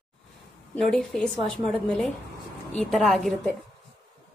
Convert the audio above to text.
ನೋಡಿ, face wash ಮಾಡಿದ್ಮೇಲೆ ಈ ಥರ ಆಗಿರುತ್ತೆ.